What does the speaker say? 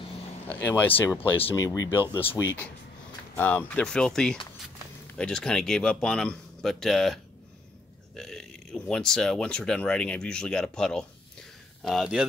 And when I say replaced, I mean rebuilt this week. They're filthy. I just kind of gave up on them, but once we're done riding, I've usually got a puddle. The other